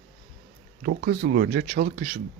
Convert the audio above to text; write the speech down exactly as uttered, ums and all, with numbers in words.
dokuz yıl önce Çalıkuşu.